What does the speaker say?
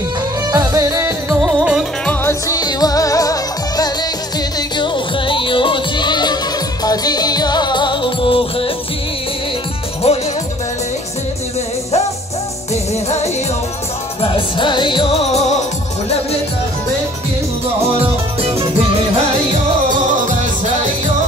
ܐܡܪܢ ܠܗܘܢ ܐܬܝ ܗܘܐ ܡܠܟܬܐ ܕܓܘ ܚܝܘܬܝ، ܩܐ ܕܝܟ ܡܘܚܒܬܝ، ܗܘܝܐ ܡܠܟܬܐ ܕܒܝܬܐ. ܗܝܘ، ܒܣ ܗܝܘ، ܘܠܐ ܒܠܬ ܡܢ ܓܠܕܪܐ. ܗܝܘ، ܒܣ ܗܝܘ،